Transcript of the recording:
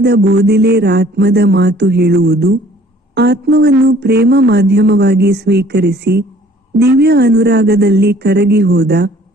ಬೋದಿಲೇರ್ ಆತ್ಮದ ಮಾತು ಹೇಳುವುದು, ಆತ್ಮವನ್ನು ಪ್ರೇಮ ಮಾಧ್ಯಮವಾಗಿ ಸ್ವೀಕರಿಸಿ ದಿವ್ಯ ಅನುರಾಗದಲ್ಲಿ ಕರಗಿಹೋದ.